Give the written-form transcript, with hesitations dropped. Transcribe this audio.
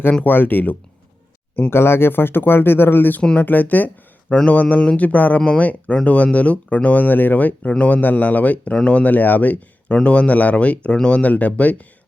Second క్వాలిటీలు. ఇంకా అలాగే ఫస్ట్ క్వాలిటీ ధరలు తీసుకున్నట్లయితే 200 నుంచి ప్రారంభమై 200, 220, 240, 250, 260, 270.